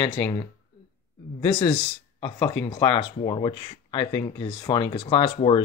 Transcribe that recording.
This is a fucking class war, which I think is funny because class war